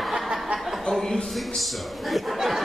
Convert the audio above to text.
Oh, you think so?